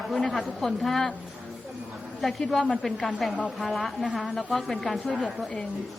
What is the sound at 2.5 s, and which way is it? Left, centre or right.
A woman's voice, centre.